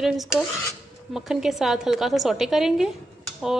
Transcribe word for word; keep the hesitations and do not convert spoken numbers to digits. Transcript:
इसको मक्खन के साथ हल्का सा सौटे करेंगे और।